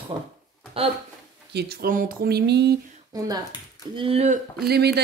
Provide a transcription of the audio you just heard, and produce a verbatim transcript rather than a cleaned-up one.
Hop, qui est vraiment trop mimi. On a le, les médailles.